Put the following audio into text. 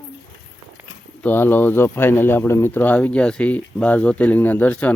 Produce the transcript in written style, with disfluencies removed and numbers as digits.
તો હાલો, જો ફાઇનલી આપણે મિત્રો આવી ગયા છીએ 12 જ્યોતિર્લિંગના દર્શન.